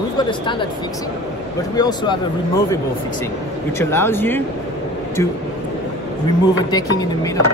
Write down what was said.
We've got a standard fixing, but we also have a removable fixing, which allows you to remove a decking in the middle.